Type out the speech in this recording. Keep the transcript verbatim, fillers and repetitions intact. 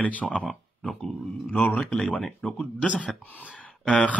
Élection avant. Donc loolu rek lay wane. Donc de ce fait.